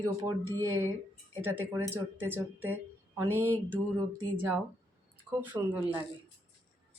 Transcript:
ওপর দিয়ে এটাতে করে চড়তে চড়তে অনেক দূর অবধি যাও, খুব সুন্দর লাগে।